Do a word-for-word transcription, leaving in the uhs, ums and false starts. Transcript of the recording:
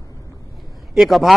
એક અભાવ.